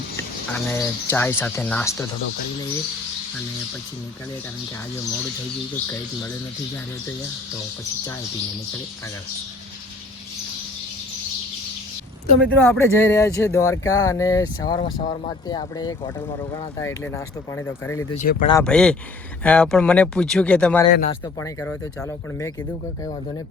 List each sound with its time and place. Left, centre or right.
0.5 s speech: centre
12.4 s speech: centre
14.8 s speech: left
18.1 s speech: left
18.5 s speech: centre